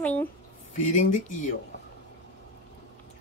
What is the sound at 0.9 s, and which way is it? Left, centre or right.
Speech, left.